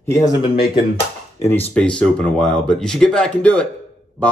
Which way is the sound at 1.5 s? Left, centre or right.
Centre.